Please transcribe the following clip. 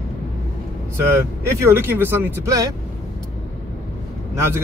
So if you're looking for something to play, now's a good